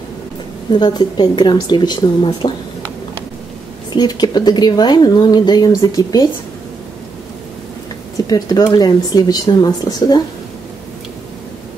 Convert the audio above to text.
25 грамм сливочного масла. Сливки подогреваем, но не даем закипеть. Теперь добавляем сливочное масло сюда.